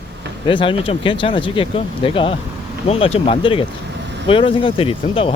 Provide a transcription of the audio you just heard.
내 삶이 좀 괜찮아지게끔 내가 뭔가 좀 만들겠다. 뭐 이런 생각들이 든다고.